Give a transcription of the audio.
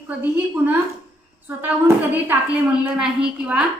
कधीही कुणा स्वतःहून कधी टाकले म्हणलं नाही किंवा.